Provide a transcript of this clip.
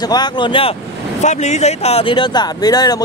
Cho các bác luôn nhá. Pháp lý giấy tờ thì đơn giản vì đây là một.